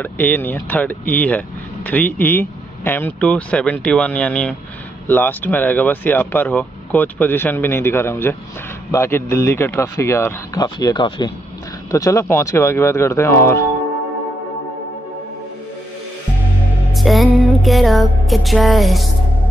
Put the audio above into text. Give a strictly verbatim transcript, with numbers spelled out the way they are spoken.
ए नहीं है, थर्ड ई है, three E M two seventy one, यानी लास्ट में रहेगा, बस ये अपर हो। कोच पोजीशन भी नहीं दिखा रहा मुझे। बाकी दिल्ली का ट्रैफिक यार काफ़ी है, काफ़ी। तो चलो पहुंच के बाकी बात करते हैं। और Then get up, get dressed.